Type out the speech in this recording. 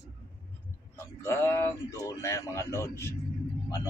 Hanggang doon na yan mga lods. Ano?